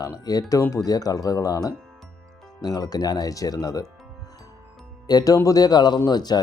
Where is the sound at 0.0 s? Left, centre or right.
Left.